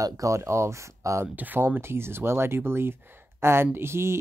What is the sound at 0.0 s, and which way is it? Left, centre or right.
Speech, right.